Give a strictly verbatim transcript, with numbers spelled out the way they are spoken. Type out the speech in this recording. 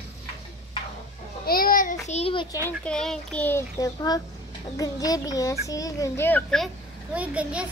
एक बार असील बच्चे कहें कि देखो गंजे भी हैं, असील गंजे होते हैं, वही गंजे।